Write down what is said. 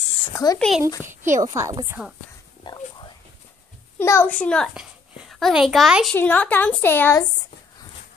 Could be in here if I was her. No. No, she's not. Okay, guys, she's not downstairs.